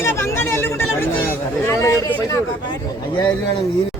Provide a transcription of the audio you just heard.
5000 രൂപയാണ് മീൻ.